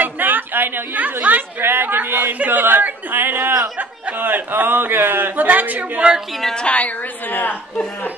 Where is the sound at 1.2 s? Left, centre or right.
Right.